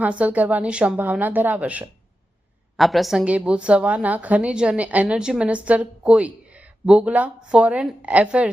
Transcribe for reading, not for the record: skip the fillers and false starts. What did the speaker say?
હાંસલ કરવાની સંભાવના ધરાવે છે. આ પ્રસંગે બોત્સવાના ખનિજ અને એનર્જી મિનિસ્ટર કોઈ બોગલા, ફોરેન એફેર્સ.